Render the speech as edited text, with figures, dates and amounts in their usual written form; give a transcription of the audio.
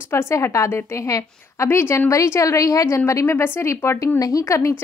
पर से हटा देते हैं। अभी जनवरी चल रही है, जनवरी में वैसे रिपोर्टिंग नहीं करनी।